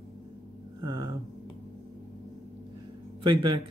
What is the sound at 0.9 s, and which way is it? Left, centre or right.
Speech, centre.